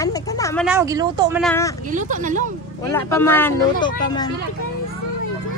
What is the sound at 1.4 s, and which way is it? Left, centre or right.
Speech, centre.